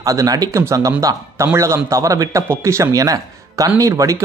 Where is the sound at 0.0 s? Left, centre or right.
Right.